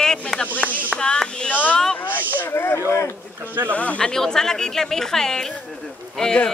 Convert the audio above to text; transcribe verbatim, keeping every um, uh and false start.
מדברים לי שם, ליאור. אני רוצה להגיד למיכאל.